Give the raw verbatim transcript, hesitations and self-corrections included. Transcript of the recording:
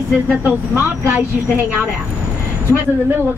That those mob guys used to hang out at. So it's in the middle of